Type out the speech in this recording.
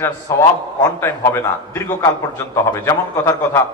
সওয়াব on time হবে না, দীর্ঘকাল পর্যন্ত হবে। যেমন কথার কথা,